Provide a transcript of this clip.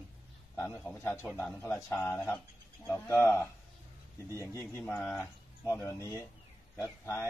ศาลของประชาชนศาลพระราชานะครับ เราก็ ยินดีอย่างยิ่งที่มามอบในวันนี้ และสุดท้าย